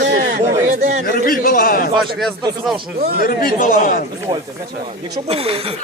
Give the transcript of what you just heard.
Не робіть балаган. Бачите, я зато казав, що Не робіть балаган. Дозвольте, значить, якщо був лист.